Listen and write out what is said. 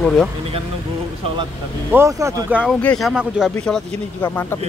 Lur ya. Ini kan nunggu sholat tadi. Oh, sholat juga. Oh, nggih, sama aku juga habis sholat di sini juga mantap.